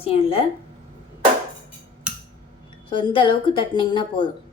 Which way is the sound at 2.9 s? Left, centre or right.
Centre.